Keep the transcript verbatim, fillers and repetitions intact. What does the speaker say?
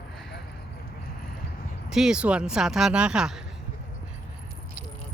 ที่สวนสาธารณะค่ะ